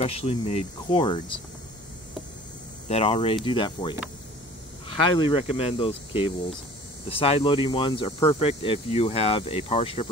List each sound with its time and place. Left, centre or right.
0.0 s speech: left
2.9 s speech: left